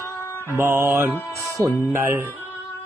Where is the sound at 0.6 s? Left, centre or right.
Right.